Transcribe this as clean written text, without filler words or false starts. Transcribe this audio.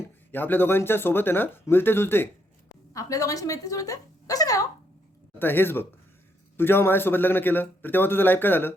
हे आपल्या दोघांच्या सोबत आहे ना मिळते जुळते. आपल्या दोघांशी मैत्री जुळते कसं काय हो? आता हेच बघ, तू जेव्हा माझ्यासोबत लग्न केलं तर तेव्हा तुझं लाईफ काय झालं?